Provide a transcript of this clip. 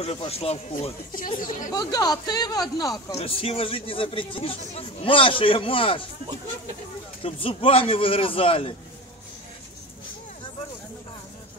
Уже пошла в ход. Богатые вы, однако. Красиво жить не запретишь. Маша, я Маш. Чтоб зубами выгрызали.